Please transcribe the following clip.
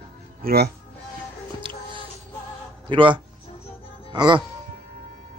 이리 와. 이리 와. 아가.